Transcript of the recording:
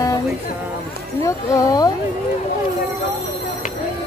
Look, oh.